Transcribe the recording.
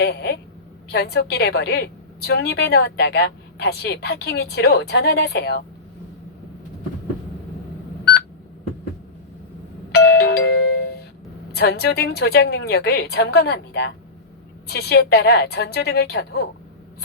네, 변속기 레버를 중립에 넣었다가 다시 파킹 위치로 전환하세요. 전조등 조작 능력을 점검합니다. 지시에 따라 전조등을 켠 후.